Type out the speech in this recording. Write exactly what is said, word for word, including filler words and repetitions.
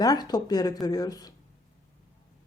Toplayarak örüyoruz.